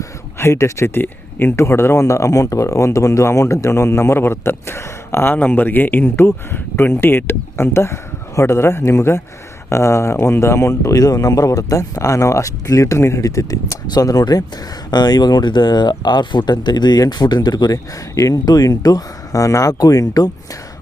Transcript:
Height ಎಷ್ಟೈತಿ into ಹೊಡೆದ್ರೆ ಒಂದು ಅಮೌಂಟ್ ಒಂದು ಅಮೌಂಟ್ ಅಂತ ಒಂದು ನಂಬರ್ ಬರುತ್ತೆ. ಆ ನಂಬರ್ಗೆ ಇಂಟು 28 ಅಂತ ಹೊಡೆದ್ರೆ ನಿಮ್ಗೆ ಒಂದು ಅಮೌಂಟು ಇದು ನಂಬರ್ ಬರುತ್ತೆ. ನಾವು ಅಷ್ಟು ಲೀಟ್ರ್ ನೀರು ಹಿಡಿತೈತಿ. ಸೊ ಅಂದ್ರೆ ನೋಡಿರಿ, ಇವಾಗ ನೋಡಿರಿ, ಇದು 6 ಫೂಟ್ ಅಂತ, ಇದು 8 ಫೂಟ್ ಅಂತ ಇಟ್ಕೋರಿ. 8 ಇಂಟು 4 ಇಂಟು.